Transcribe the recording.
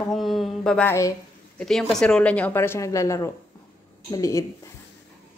Kung babae, ito yung kaserola niya, o para siyang naglalaro. Maliit.